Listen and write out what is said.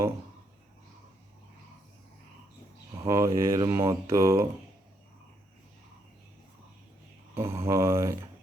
হ এর মতো হয়।